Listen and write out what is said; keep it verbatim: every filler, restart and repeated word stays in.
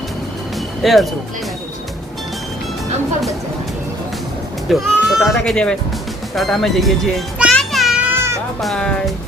એ હર્ષુ, જો તો ટાટા કહી દેવાય. ટાટા, અમે જઈએ છીએ, બાય બાય.